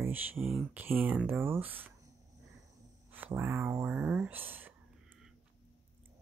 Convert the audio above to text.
Candles, flowers.